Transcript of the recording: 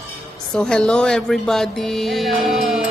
So hello everybody.